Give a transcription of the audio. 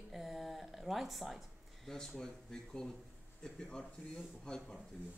right side. That's why they call it epiarterial or hyparterial.